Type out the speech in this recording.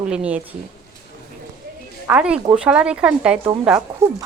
তুলে নিয়েছি। আর এই গোশালার এখানটায় তোমরা খুব